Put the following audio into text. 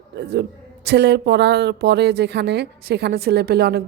ছেলের পড়ার পরে যেখানে সেখানে ছেলে পেলে অনেক।